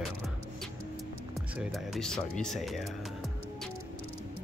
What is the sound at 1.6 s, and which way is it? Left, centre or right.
Speech, centre.